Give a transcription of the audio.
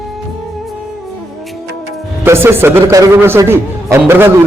तसेच सदर कार्यक्रमासाठी अंबरनाथ.